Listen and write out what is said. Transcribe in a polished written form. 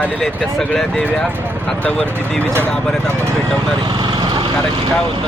आलेल्या आहेत त्या सगळ्या देव्या आता वरती देवीच्या गाभाऱ्यात आपण भेटवणार आहे. कारण की काय होतं.